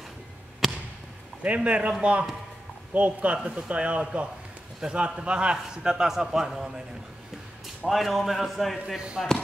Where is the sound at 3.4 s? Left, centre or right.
Centre.